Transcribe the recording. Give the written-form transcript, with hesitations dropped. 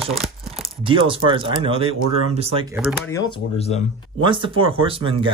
Deal as far as I know. They order them just like everybody else orders them. Once the Four Horsemen